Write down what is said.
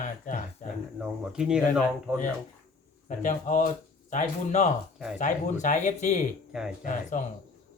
จ้าจ้า นั่นนองหมดที่นี่ก็นองทนเอา ก็จะเอาสายบุญเนาะ ใช่ สายบุญสาย FC ใช่ใช่ ส่ง